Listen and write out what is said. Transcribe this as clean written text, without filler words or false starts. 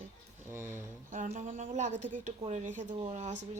রান্না বান্নাগুলো আগে থেকে একটু করে রেখে দেবো, ওরা আসবে।